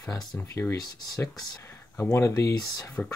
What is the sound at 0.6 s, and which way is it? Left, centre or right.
Speech, left.